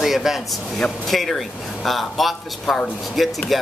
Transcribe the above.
Events, Yep. Catering, office parties, get-togethers.